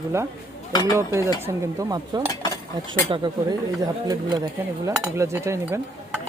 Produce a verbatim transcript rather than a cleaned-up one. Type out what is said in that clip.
এগুলা এগুলো পেয়ে যাচ্ছেন কিন্তু মাত্র একশো টাকা করে। এই যে হাফ প্লেটগুলো দেখেন, এগুলা এগুলা যেটাই নেবেন।